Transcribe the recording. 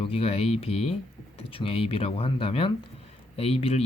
여기가 AB, 대충 AB라고 한다면 AB를